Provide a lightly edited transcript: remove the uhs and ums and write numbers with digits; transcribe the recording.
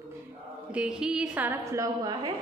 देखिए ये सारा खुला हुआ है।